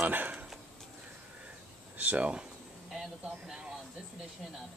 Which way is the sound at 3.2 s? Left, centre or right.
Centre.